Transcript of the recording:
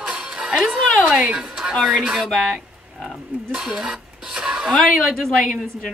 I just want to like already go back. I'm already like disliking this in general.